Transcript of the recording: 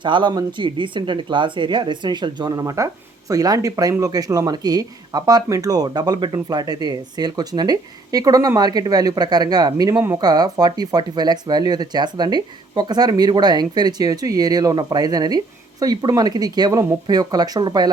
చాలా మంచి decent and class area, residential zone అనమాట. సో ఇలాంటి ప్రైమ్ లొకేషన్లో మనకి అపార్ట్మెంట్లో double bedroom flat అయితే సేల్కి వచ్చిందండి. ఇక్కడున్న మార్కెట్ వాల్యూ ప్రకారంగా మినిమం ఒక 40-45 ల్యాక్స్ వాల్యూ అయితే చేస్తుందండి. ఒక్కసారి మీరు కూడా ఎంక్వైరీ చేయొచ్చు ఈ ఏరియాలో ఉన్న ప్రైస్ అనేది. సో ఇప్పుడు మనకి ఇది కేవలం 31 లక్షల రూపాయల.